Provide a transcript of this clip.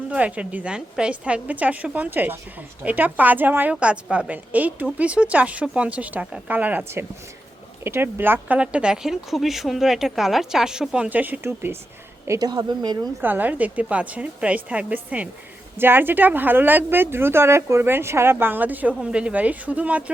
সুন্দর একটা design, price থাকবে 450। এটা পাজামায়ও কাজ পাবেন। এই টু পিসও 450 টাকা। কালার আছে, এটার ব্ল্যাক কালারটা দেখেন, খুবই সুন্দর একটা কালার, 450 টু পিস। এটা হবে মেরুন কালার, দেখতে পাচ্ছেন, প্রাইস থাকবে সেম। যার যেটা ভালো লাগবে দ্রুত অর্ডার করবেন। সারা বাংলাদেশে হোম ডেলিভারি শুধুমাত্র।